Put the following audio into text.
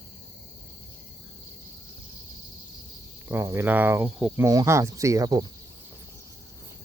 ก็เวลา6:54ครับผม